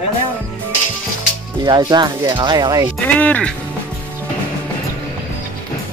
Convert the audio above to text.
Sige, ayos na. Sige, okay.